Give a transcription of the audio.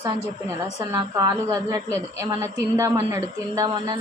అని చెప్పినారు. అసలు నా కాలు కదలట్లేదు. ఏమన్నా తిందామన్నాడు, తిందామన్నా.